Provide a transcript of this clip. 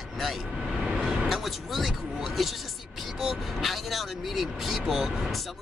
Night. And what's really cool is just to see people hanging out and meeting people. Some